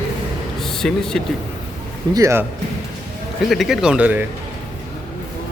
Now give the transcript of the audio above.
Cine city இங்கேயா? எங்கே ticket Gounder?